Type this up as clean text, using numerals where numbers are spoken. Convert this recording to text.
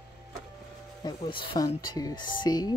It was fun to see.